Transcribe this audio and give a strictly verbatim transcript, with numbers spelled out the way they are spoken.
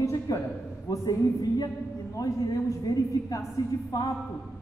Aqui, olha, você envia e nós iremos verificar se de fato.